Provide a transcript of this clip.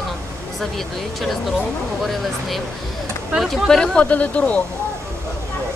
Завідує через дорогу, поговорили з ним. Потім переходили дорогу.